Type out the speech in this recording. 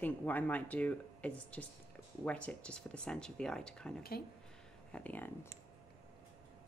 Think what I might do is just wet it just for the center of the eye to kind of at the end.